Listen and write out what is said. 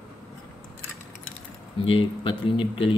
ये पतली निब के लिए।